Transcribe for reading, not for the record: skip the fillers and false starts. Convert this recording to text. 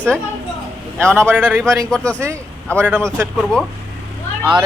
এখন আবার এটা রিফারিং করতেছি, আবার এটা মধ্যে সেট করব। আর।